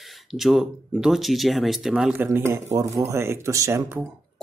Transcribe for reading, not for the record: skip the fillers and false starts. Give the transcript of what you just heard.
जो दो चीज़ें हमें इस्तेमाल करनी है और वो है एक तो शैम्पू।